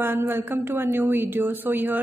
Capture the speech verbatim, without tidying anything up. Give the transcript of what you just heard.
Welcome to a new video. So here